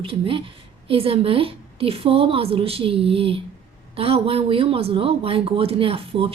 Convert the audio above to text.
ဖြစ်မယ်။ Example ဒီ4မှာဆိုလို့ရှိရင်ဒါက y ဝင်ရိုးမှာဆိုတော့ y coordinate 4။